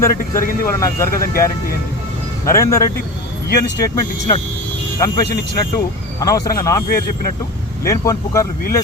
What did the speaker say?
రెడ్డికి జరిగింది, వాళ్ళ నాకు జరగదని గ్యారంటీ ఏంది? నరేందర్ రెడ్డి ఇయ్యని స్టేట్మెంట్ ఇచ్చినట్టు, కన్ఫెషన్ ఇచ్చినట్టు, అనవసరంగా నా పేరు చెప్పినట్టు లేనిపోని పుకార్లు వీళ్ళే.